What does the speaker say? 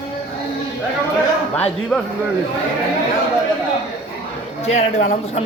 ভাই 2 বছর করে। চেহারাটি ভালো তো।